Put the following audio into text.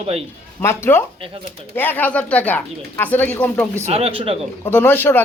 ভাই। মাত্র 1000 টাকা। 1000 টাকা। জি ভাই। আছে নাকি কম টম কিছু? আরো 100 টাকা কম। কত? 900।